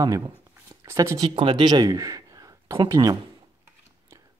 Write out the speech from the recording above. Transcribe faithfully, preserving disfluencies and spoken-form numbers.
Mais bon. Statitique qu'on a déjà eu. Trompignon.